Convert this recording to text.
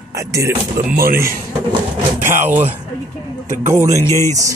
I did it for the money, the power, the Golden Gates.